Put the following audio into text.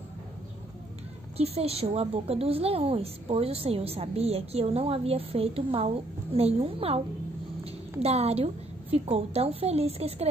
Que fechou a boca dos leões, pois o Senhor sabia que eu não havia feito mal nenhum mal. Dário ficou tão feliz que escreveu.